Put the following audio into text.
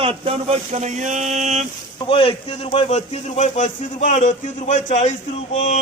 58 रुपये कन्हैया रुपये, 31 रुपये, 32 रुपये, 35 रुपये, 38 रुपये, 40 रुपये.